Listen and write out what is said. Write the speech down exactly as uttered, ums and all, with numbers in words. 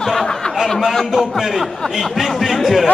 Armando per i Dik Dik.